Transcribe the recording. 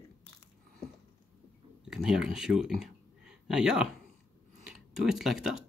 You can hear him chewing. Yeah, do it like that.